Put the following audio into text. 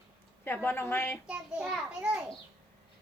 แซ่บบ่น้องไม้ จะเด็กไปเลย